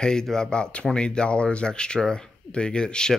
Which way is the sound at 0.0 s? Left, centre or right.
Centre.